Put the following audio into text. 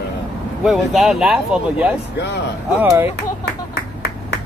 Wait, was that a laugh of a yes? God. All right.